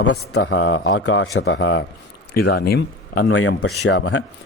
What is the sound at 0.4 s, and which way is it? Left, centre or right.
Speech, left.